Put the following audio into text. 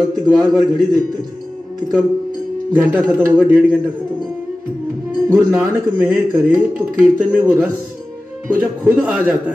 वक्त बार बार घड़ी देखते थे कि कब घंटा खत्म होगा, 1.5 घंटा खत्म होगा। गुरु नानक मेहर करे तो कीर्तन में वो रस वो जब खुद आ जाता।